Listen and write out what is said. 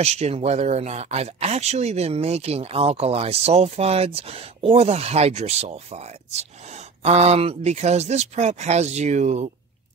Question whether or not I've actually been making alkali sulfides or the hydrosulfides. Because this prep has you